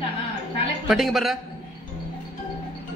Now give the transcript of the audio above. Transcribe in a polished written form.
பட்டிங்க படுற.